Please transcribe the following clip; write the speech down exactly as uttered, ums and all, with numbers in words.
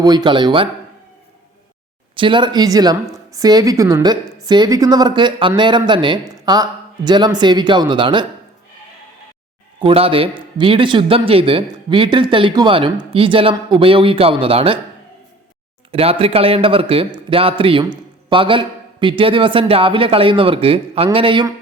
പോയി കളയുവാൻ. ചിലർ ഈ ജലം സേവിക്കുന്നുണ്ട്. സേവിക്കുന്നവർക്ക് അന്നേരം തന്നെ ആ ജലം സേവിക്കാവുന്നതാണ്. കൂടാതെ വീട് ശുദ്ധം ചെയ്ത് വീട്ടിൽ തെളിക്കുവാനും ഈ ജലം ഉപയോഗിക്കാവുന്നതാണ്. രാത്രി കളയേണ്ടവർക്ക് രാത്രിയും പകൽ പിറ്റേ ദിവസം രാവിലെ കളയുന്നവർക്ക് അങ്ങനെയും.